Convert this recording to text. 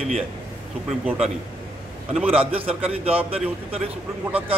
केली आहे सुप्रीम कोर्टाने. आणि मग राज्य सरकारची जबाबदारी होती तर हे सुप्रीम कोर्टात का?